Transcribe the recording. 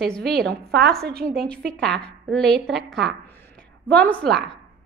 Vocês viram? Fácil de identificar, letra K. Vamos lá.